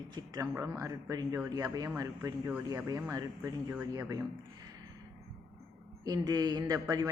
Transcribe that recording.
திருச்சிற்றம்பலம். அருட்பெருஞ்சோதி அபயம், அருட்பெருஞ்சோதி அபயம், அருட்பெருஞ்சோதி அபயம். இன்று இந்த பதிவை.